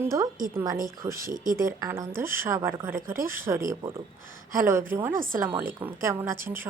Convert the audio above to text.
ঈদ মানেই খুশি, ঈদের আনন্দ সবার ঘরে ঘরে ছড়িয়ে পড়ুক। হ্যালো এভরিওয়ান, আসসালামু আলাইকুম। কেমন আছেন?